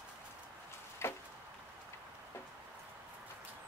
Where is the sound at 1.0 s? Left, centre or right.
Left.